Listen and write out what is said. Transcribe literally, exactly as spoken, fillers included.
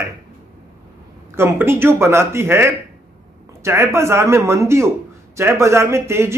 Company जो बनाती है, चाहे बाजार में मंदी हो चाहे बाजार में तेजी।